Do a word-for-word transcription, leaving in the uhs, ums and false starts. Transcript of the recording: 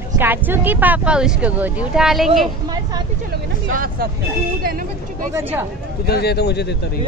काचू की पापा उसको गोदी उठा लेंगे। हमारे साथ ही चलोगे ना? साथ साथ। दूध है ना बच्चों का। अच्छा उधर जाए तो मुझे देता रहिए।